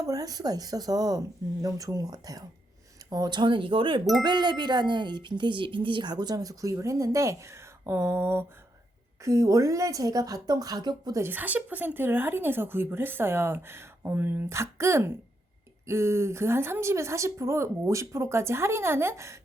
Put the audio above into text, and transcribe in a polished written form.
할 수가 있어서 너무 좋은 것 같아요. 저는 이거를 모벨랩이라는 이 빈티지 가구점에서 구입을 했는데, 그 원래 제가 받던 가격보다 이제 40%를 할인해서 구입을 했어요. 가끔 그 한 30에서 40%, 뭐 50%까지 할인하는